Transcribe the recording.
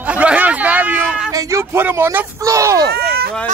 But here's Mario, and you put him on the floor.